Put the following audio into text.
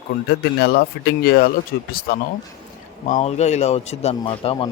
ఉంటే దీన్ని ఎలా ఫిట్టింగ్ చేయాలో చూపిస్తాను. మామూలుగా ఇలా వచ్చింది అనమాట.